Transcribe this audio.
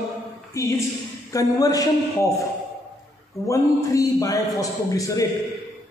Is conversion of 1,3 biphosphoglycerate.